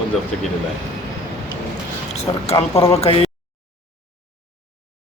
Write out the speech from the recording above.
जप्त केलेला आहे. सर, काल परवा काही.